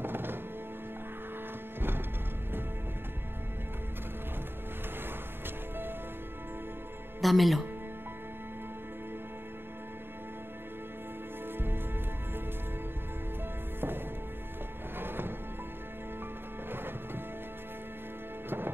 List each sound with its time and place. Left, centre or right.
0.0 s music: right
1.8 s music: right
7.2 s speech: centre
11.5 s music: right
13.7 s music: right
16.7 s music: right